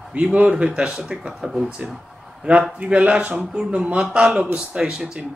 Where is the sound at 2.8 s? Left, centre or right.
Right.